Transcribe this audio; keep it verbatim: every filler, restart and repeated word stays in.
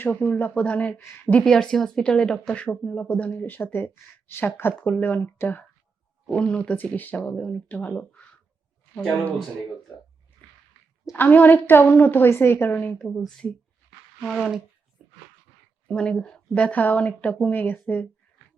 শফিউল্লাহ প্রধানের ডিপিআরসি হসপিটালে ডক্টর শফিউল্লাহ প্রধানের সাথে সাক্ষাৎ করলে অনেকটা উন্নত চিকিৎসা পাবে, অনেকটা ভালো হবে। কেন বলছেন এই কথা? আমি অনেকটা উন্নত হয়েছে এই কারণেই তো বলছি। আমার অনেক মানে ব্যথা অনেকটা কমে গেছে।